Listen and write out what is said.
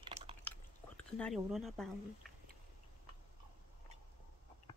곧 그날이 오려나 봐.